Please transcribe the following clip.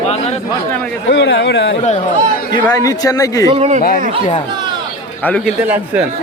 কি ভাই নিচ্ছেন নাকি? আলু কিনতে লাগছেন?